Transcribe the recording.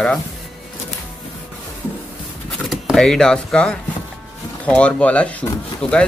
Adidas का Thor वाला shoes. तो गाइस।